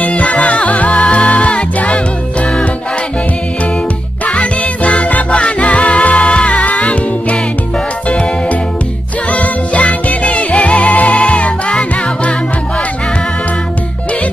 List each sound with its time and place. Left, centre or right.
0.0 s music: left
4.3 s music: left
9.3 s music: left